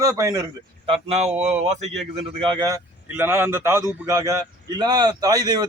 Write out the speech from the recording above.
பயன் இருக்குது. தட்டினா ஓசை கேட்குதுன்றதுக்காக, இல்லைன்னா அந்த தாது உப்புக்காக, இல்லைன்னா தாய் தெய்வ.